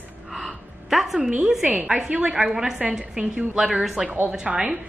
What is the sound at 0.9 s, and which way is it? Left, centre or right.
Speech, centre.